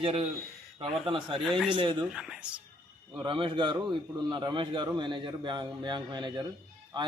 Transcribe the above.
ప్రవర్తన సరి అయింది లేదు. రమేష్ గారు, ఇప్పుడున్న రమేష్ గారు manager, bank manager.